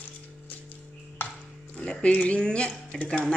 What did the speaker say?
നല്ല പിഴിഞ്ഞ് എടുക്കണം.